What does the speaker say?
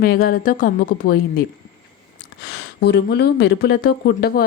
మేఘాలతో కమ్ముకుపోయింది. ఉరుములు మెరుపులతో కుండ.